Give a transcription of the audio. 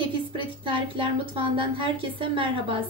Nefis Pratik Tarifler Mutfağından herkese merhaba.